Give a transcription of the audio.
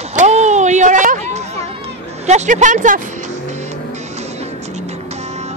Oh, you alright? Dust your pants off.